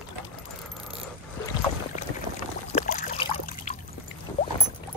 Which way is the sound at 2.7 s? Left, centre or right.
Centre.